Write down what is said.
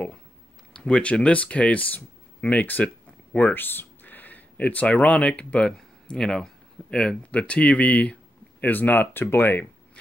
Which in this case makes it worse. It's ironic, but, you know, the TV is not to blame.